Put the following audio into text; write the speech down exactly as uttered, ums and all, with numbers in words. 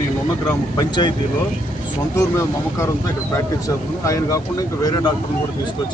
నేనున్న గ్రామ పంచాయతీలో సొంతూరు మీద మమకారంతో ఇక్కడ ప్రాక్టీస్ చేస్తున్నాను. ఆయన కాకుండా ఇంకా వేరే డాక్టర్ని కూడా తీసుకొచ్చి.